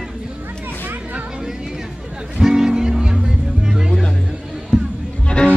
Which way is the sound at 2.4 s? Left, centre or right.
Centre.